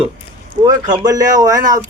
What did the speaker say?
કોઈ ખબર લેવા હોય ને.